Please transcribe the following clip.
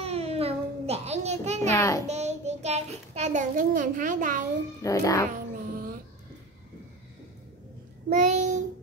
Để như thế này đi, để cho đừng có nhìn thấy đây. Rồi đọc. Này nè. B.